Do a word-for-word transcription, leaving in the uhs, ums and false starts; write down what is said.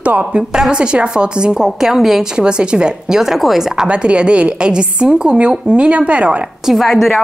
top pra você tirar fotos em qualquer ambiente que você tiver. E outra coisa, a bateria dele é de cinco mil miliampere hora, que vai durar